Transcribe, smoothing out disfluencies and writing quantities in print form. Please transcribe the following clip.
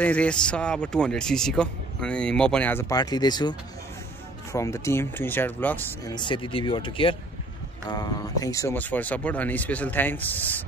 Race छ अब 200 सीसीको, अनि म पनि आज पार्ट लिँदैछु from the team Twin Star Vlogs and Seti Devi Auto Care. Thank you so much for support अनि स्पेसल thanks.